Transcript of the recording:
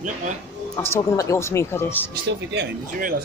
I was talking about the awesome Eco-Disc. You're still videoing? Did you realise?